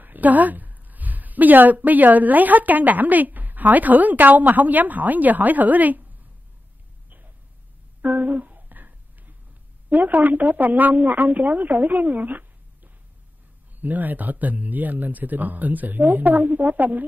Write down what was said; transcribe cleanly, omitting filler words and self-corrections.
Trời ơi, bây giờ lấy hết can đảm đi, hỏi thử một câu mà không dám hỏi, giờ hỏi thử đi. Ừ. Nếu fan tỏ tình anh là anh sẽ ứng xử thế nào? Nếu ai tỏ tình với anh, anh sẽ tính ứng xử như thế nào? Nếu fan tỏ tình.